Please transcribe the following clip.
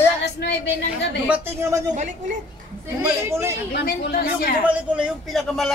Alas 9 ng gabi. Dumating naman yung Balik ulit. Bumalik ulit. Yung Huminto siya. bumalik ulit yung pinakamalaki.